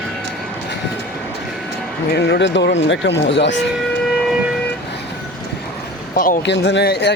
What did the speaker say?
Main রোডে দৌড়ানোর একটা মজা আছে। পাও কেন।